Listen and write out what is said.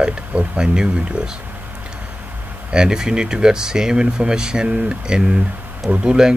About my new videos. And if you need to get same information in Urdu language.